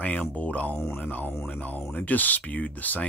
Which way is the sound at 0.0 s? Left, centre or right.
Left.